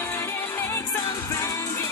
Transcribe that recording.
And make some friends.